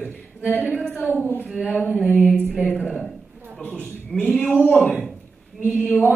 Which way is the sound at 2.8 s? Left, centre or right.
Centre.